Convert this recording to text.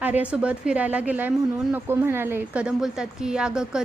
आर्यासोबत फिरायला गेलाय म्हणून नको म्हणाले. कदम बोलतात की अगं.